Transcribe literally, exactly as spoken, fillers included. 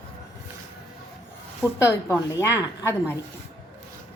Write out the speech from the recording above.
புட்டை வைப்போம் இல்லையா, அது மாதிரி.